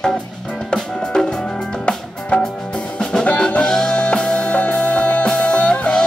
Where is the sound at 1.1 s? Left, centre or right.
Centre.